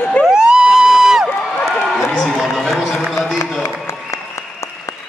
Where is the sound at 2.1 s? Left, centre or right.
Centre.